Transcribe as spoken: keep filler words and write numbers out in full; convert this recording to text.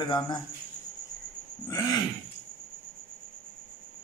लगाना है।